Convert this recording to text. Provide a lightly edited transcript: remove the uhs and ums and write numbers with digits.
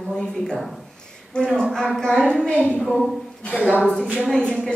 Modificado. Bueno, acá en México, pues la justicia me dicen que